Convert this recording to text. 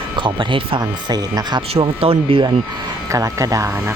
ของประเทศฝรั่งเศสนะครับ ช่วงต้นเดือนกรกฎานะ